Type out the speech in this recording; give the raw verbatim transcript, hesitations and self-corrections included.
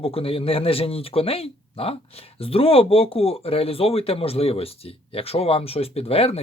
Боку, не, не, не женіть коней, да? З другого боку, реалізовуйте можливості. Якщо вам щось підвернеться,